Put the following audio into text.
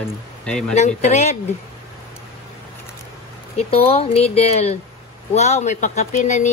Ay, ng thread. Ito, needle. Wow, may pakape na ni.